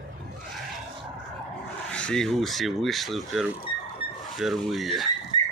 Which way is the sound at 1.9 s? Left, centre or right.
Centre.